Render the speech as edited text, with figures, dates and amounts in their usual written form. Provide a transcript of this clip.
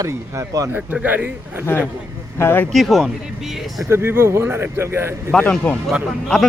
হ্যাঁ, কোন? একটা গাড়ি আর হ্যাঁ, কি ফোন? একটা ভিভো ফোন আর একটা বাটন ফোন। আপনার।